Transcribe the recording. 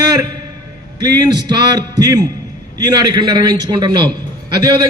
Clean star theme ఈనాడు ఇక్కడ నిర్వహించుకుంటున్నాం. అదేవిధంగా.